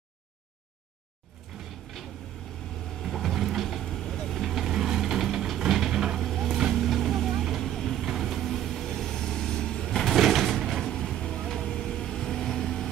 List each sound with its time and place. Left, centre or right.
1.5 s a sound: centre
3.0 s vehicle: centre
6.2 s vehicle: centre
6.5 s vehicle: centre
8.0 s vehicle: centre
10.1 s a sound: centre
10.9 s vehicle: centre